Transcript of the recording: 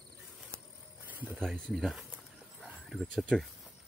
다 있습니다. 그리고 저쪽에.